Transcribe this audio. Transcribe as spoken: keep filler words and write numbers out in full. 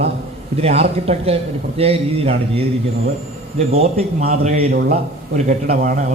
ഇതിനെ ആർക്കിടെക്റ്റ് ഒരു പ്രത്യേക രീതിയിലാണ് ചെയ്തിരിക്കുന്നത്. ഇത് ഗോത്തിക് മാതൃകയിലുള്ള ഒരു കെട്ടിടമാണ്.